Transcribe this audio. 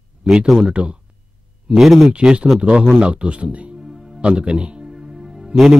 మీతో ఉండటం నేను మీకు చేస్తున్న ద్రోహం నాకు తోస్తుంది. అందుకని నేను.